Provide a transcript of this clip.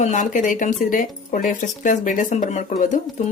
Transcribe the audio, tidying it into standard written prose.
ಒಂದು ನಾಲ್ಕೈದು ಐಟಮ್ಸ್ ಇದ್ರೆ ಒಳ್ಳೆ ಫಸ್ಟ್ ಕ್ಲಾಸ್ ಬೇಳೆ ಸಾಂಬಾರು ಮಾಡ್ಕೊಳ್ಬೋದು. ತುಂಬ.